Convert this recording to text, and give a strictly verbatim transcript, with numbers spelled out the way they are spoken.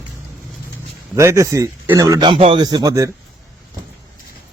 যাইতেছি, এনে বলে ডাম পাওয়া গেছে মদের।